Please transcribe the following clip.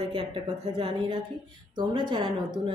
একটা কথা জানিয়ে রাখি, তোমরা যারা নতুন।